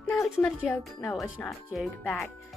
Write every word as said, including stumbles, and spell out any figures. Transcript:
No, it's not a joke. No, it's not a joke, but